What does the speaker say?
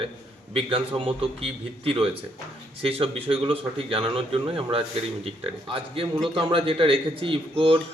বিজ্ঞানসম্মত কী ভিত্তি রয়েছে, সেই সব বিষয়গুলো সঠিক জানানোর জন্যই আমরা আজকের এই মিটিংটা রেখেছি। আজকে মূলত আমরা যেটা রেখেছি, ইফকোর।